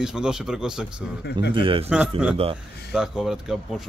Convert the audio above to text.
Mi smo došli preko seksa, brate. Jes, istina, da. Tako, brat, kad počnu.